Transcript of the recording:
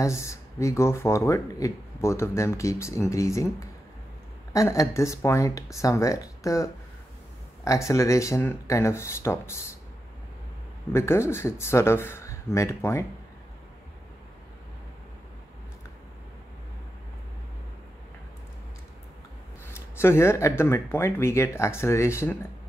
As we go forward, it both of them keeps increasing, and at this point somewhere the acceleration kind of stops because it's sort of midpoint. So here at the midpoint we get acceleration.